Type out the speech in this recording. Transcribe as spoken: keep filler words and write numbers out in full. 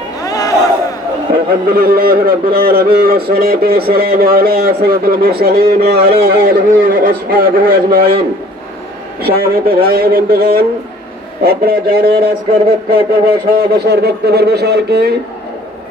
আলহামদুলিল্লাহ রাব্বিল আলামিন, ওয়াসসালাতু ওয়াসসালামু আলা সাইয়্যিদিল মুরসালিন ওয়া আলা আলিহি ওয়া আসহাবিহি আজমাইন। সমবেত ভাই বন্ধুগণ, আপনারা জানেন আজকের বক্তব্য সমাবেশের বক্তব্যের বিষয় কি?